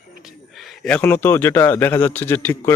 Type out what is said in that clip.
এখনও তো যেটা দেখা যাচ্ছে যে ঠিক করে।